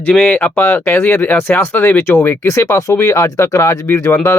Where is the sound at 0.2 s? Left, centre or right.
Left.